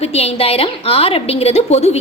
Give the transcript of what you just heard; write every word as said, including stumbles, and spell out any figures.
ஐந்தாயிரம். ஆர் அப்படிங்கிறது பொது.